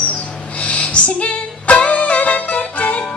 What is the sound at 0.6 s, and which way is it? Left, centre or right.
Music, left.